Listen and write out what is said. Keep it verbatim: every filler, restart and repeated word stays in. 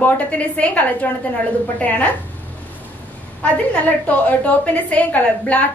ബോട്ടത്തിന്റെ same colour ടോണിൽ തന്നെയുള്ള ദുപ്പട്ടയാണ്. അതിൽ നല്ല ടോപ്പിന്റെ same colour black.